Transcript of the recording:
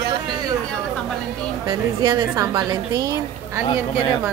Feliz día de San Valentín. Feliz día de San Valentín. ¿Alguien quiere